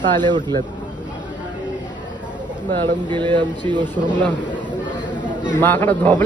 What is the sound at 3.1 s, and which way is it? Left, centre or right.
Speech, centre.